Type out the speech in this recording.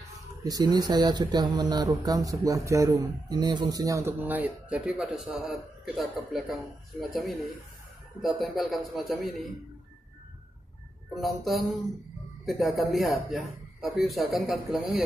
Di sini saya sudah menaruhkan sebuah jarum. Ini fungsinya untuk mengait. Jadi pada saat kita ke belakang semacam ini, kita tempelkan semacam ini, penonton tidak akan lihat ya. Tapi usahakan karet gelanggang ya.